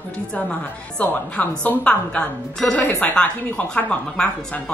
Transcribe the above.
เพื่อที่จะมาสอนทำส้มตำกัน เธอเห็นสายตาที่มีความคาดหวังมากๆของฉันตอน